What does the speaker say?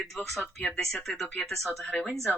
Від 250 до 500 гривень за.